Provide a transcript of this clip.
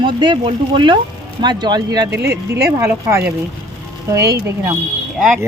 মধ্যে বল্টু বললো মা জলজিরা দিলে দিলে ভালো খাওয়া যাবে। তো এই দেখলাম এক।